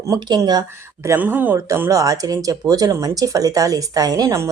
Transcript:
ముఖ్యంగా బ్రహ్మముహూర్తంలో ఆచరించే పూజలు మంచి ఫలితాలు ఇస్తాయని నమ్ముతారు.